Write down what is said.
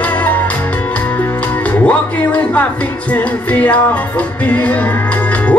Walking with my feet 10 feet off a Beale.